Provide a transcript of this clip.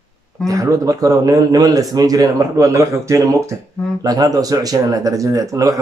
Xalwadda marka hore niman la samayn jireen, mar dhawaad naga xoogteena moogta, laakiin hadda waa soo ceshanayna darajadeed naga.